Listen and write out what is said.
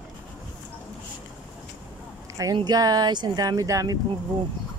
Ayan guys, ang dami-dami pong.